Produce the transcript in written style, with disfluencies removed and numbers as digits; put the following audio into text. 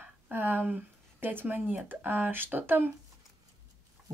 5 монет. А что там?